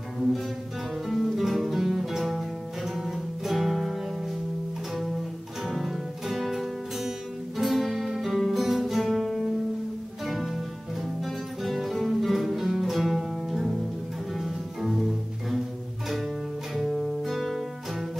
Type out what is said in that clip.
(no speech)